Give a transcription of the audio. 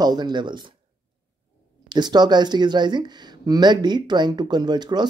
Levels. Stochastic is rising, MACD trying to converge cross.